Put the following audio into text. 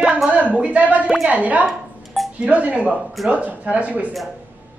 중요한 거는 목이 짧아지는 게 아니라 길어지는 거. 그렇죠. 잘하시고 있어요.